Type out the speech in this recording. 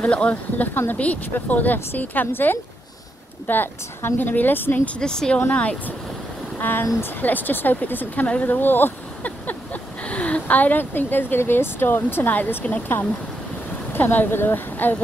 A little look on the beach before the sea comes in, but I'm going to be listening to the sea all night, and let's just hope it doesn't come over the wall. I don't think there's going to be a storm tonight that's going to come over the.